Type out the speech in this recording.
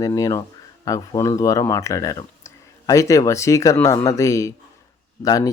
నాకు ఫోన్ల ద్వారా మాట్లాడారు. అయితే వశీకరణ అన్నది దాన్ని.